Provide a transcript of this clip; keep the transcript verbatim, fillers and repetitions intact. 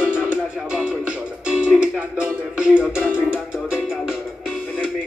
En la playa bajo el sol, tiritando de frío, transpirando de calor. En el